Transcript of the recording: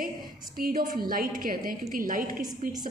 Speed of light कहते हैं, क्योंकि लाइट की स्पीड।